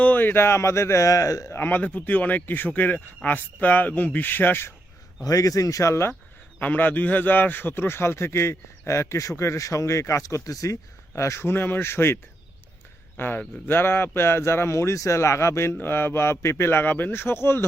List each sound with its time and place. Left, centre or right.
0.0 s speech: left
1.5 s speech: left
5.2 s speech: left
6.6 s speech: left
11.5 s speech: left